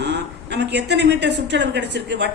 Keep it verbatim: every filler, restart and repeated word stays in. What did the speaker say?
நமக்கு எத்தனை மீட்டர் சுற்றளவு கிடைச்சிருக்கு?